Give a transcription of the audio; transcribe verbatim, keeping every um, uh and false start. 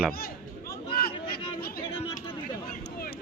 Club.